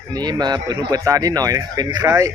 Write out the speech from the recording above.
วันนี้มาเปิดหูเปิดตานิดหน่อยนะเป็นคล้าย